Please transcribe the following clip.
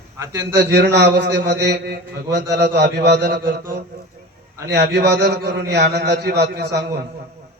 अत्यंत जीर्ण अवस्थेमध्ये भगवंताला तो अभिवादन करतो आणि अभिवादन करून ही आनंदाची बातमी सांगून.